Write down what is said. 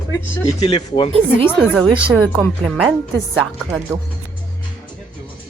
І телефон. І, звісно, залишили компліменти закладу.